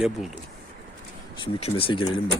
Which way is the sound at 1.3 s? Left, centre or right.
Centre.